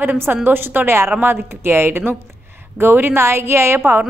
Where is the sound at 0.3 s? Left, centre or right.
Right.